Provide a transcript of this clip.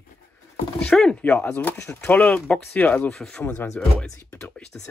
Schön, ja, also wirklich eine tolle Box hier. Also für 25 Euro, also ich bitte euch, das ist ja